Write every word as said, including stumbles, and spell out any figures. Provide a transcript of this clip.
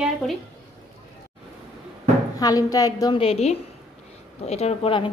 Share করি। হালিমটা একদম ready. তো এটার উপর আমি।